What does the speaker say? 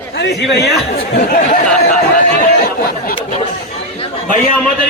জি ভাইয়া। ভাইয়া আমাদের।